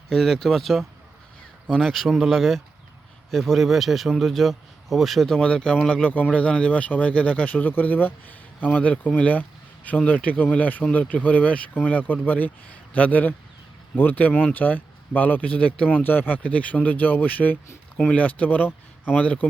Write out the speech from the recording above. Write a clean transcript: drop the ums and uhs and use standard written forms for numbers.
এই যে দেখতে পাচ্ছ, অনেক সুন্দর লাগে এই পরিবেশ, এই সৌন্দর্য। অবশ্যই তোমাদের কেমন লাগলো কমেন্টে জানিয়ে দিবা, সবাইকে দেখার সুযোগ করে দিবা। আমাদের কুমিল্লা সুন্দর একটি কুমিল্লা, সুন্দর একটি পরিবেশ, কুমিল্লা কোটবাড়ি। যাদের ঘুরতে মন চায়, ভালো কিছু দেখতে মন চায়, প্রাকৃতিক সৌন্দর্য, অবশ্যই কুমিল্লা আসতে পারো। আমাদের।